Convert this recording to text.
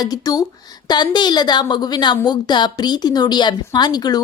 ಆಗಿದ್ದು, ತಂದೆ ಇಲ್ಲದ ಮಗುವಿನ ಮುಗ್ಧ ಪ್ರೀತಿ ನೋಡಿ ಅಭಿಮಾನಿಗಳು.